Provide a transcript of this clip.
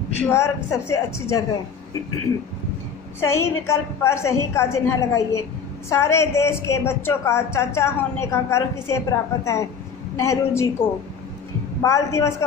स्वर्ग सबसे अच्छी जगह। सही विकल्प पर सही का चिन्ह लगाइए। सारे देश के बच्चों का चाचा होने का गर्व किसे प्राप्त है? नेहरू जी को। बाल दिवस का।